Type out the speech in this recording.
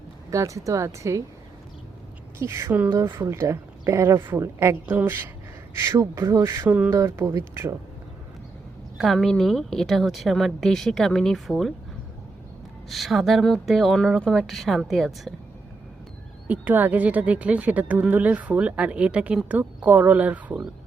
গাছে তো আছেই। কি সুন্দর ফুলটা, পেয়ারা ফুল, একদম শুভ্র সুন্দর পবিত্র। কামিনী, এটা হচ্ছে আমার দেশি কামিনী ফুল। সাদার মধ্যে অন্যরকম একটা শান্তি আছে। একটু আগে যেটা দেখলেন সেটা দুন্দুলের ফুল, আর এটা কিন্তু করলার ফুল।